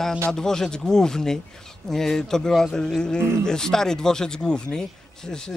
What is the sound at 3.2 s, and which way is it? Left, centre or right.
Speech, right.